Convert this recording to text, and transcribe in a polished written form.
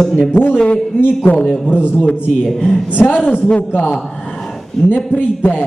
Не були ніколи в розлуці. Ця розлука не прийде.